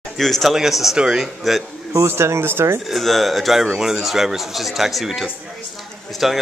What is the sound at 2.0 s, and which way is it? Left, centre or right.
Speech, right.